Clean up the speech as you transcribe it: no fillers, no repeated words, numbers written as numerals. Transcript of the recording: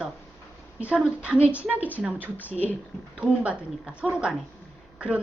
이 사람도 당연히 친하게 지내면 좋지. 도움받으니까 서로 간에.